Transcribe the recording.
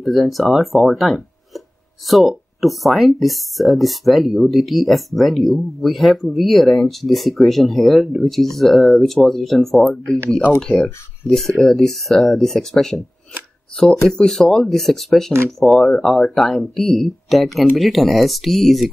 Represents our fall time. So to find this value, the TF value, we have to rearrange this equation here, which was written for the Vout here, this expression. So if we solve this expression for our time t, that can be written as t is